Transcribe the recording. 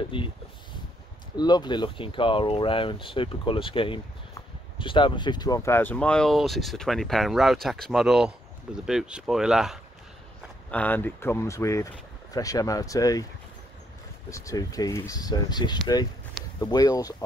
The lovely looking car all round, super colour scheme. Just over 51,000 miles. It's the £20 Rotax model with a boot spoiler, and it comes with fresh MOT. There's two keys, service history. The wheels